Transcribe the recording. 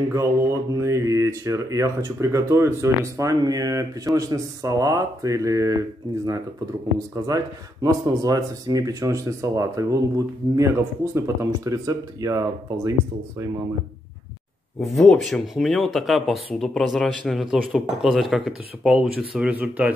Голодный вечер. Я хочу приготовить сегодня с вами печеночный салат, или не знаю, как по-другому сказать. У нас это называется в семье печеночный салат. И он будет мега вкусный, потому что рецепт я позаимствовал своей мамы. В общем, у меня вот такая посуда прозрачная, для того, чтобы показать, как это все получится в результате.